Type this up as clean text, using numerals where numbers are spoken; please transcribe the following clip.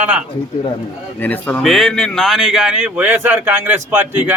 నేను ఇస్తాను. పేర్ని నాని గాని వైఎస్ఆర్ కాంగ్రెస్ పార్టీ.